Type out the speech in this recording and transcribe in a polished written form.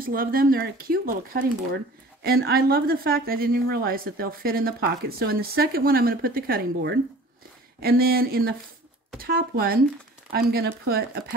Love them. They're a cute little cutting board. And I love the fact I didn't even realize that they'll fit in the pocket. So in the second one, I'm going to put the cutting board. And then in the top one, I'm going to put a